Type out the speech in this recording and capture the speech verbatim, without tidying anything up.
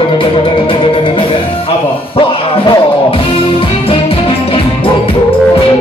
Aba. Aba.